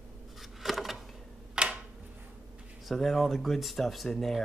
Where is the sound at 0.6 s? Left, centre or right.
Centre.